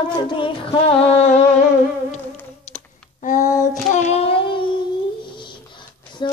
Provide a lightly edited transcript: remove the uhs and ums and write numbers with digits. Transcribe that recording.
To be home. Okay. So.